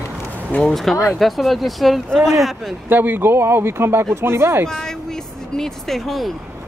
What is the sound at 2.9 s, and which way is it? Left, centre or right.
Speech, right.